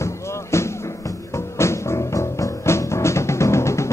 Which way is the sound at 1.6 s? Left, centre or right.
Left.